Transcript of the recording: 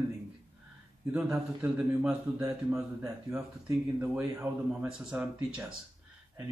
You don't have to tell them you must do that, you must do that. You have to think in the way how the Muhammad teach us. And